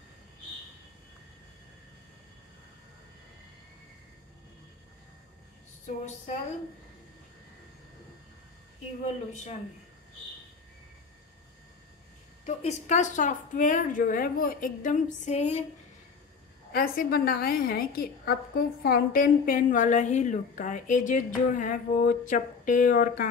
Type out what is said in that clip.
Social evolution. तो इसका software जो है वो एकदम से ऐसे बनाए हैं कि आपको फाउंटेन पेन वाला ही लुक का है। एजेस जो है वो चपटे और।